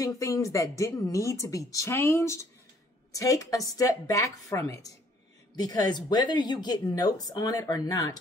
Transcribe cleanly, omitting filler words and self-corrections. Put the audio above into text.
Things that didn't need to be changed, take a step back from it. Because whether you get notes on it or not,